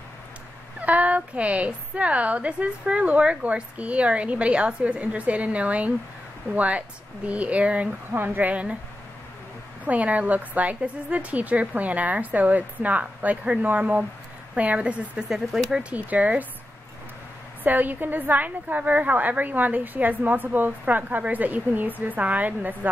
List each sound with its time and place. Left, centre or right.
0.7 s a woman's voice: right
8.1 s a woman's voice: right
9.8 s a woman's voice: right
15.2 s speech: centre
15.8 s a woman's voice: right
17.6 s a woman's voice: right